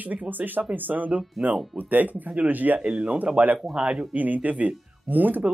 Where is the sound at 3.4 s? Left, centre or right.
Right.